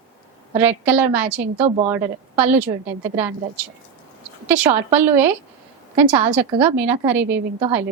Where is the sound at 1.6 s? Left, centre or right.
Right.